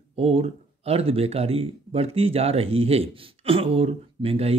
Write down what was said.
और अर्ध बेकारी बढ़ती जा रही है और महंगाई।